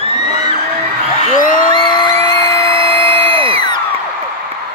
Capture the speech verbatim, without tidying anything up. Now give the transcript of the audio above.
Whoa!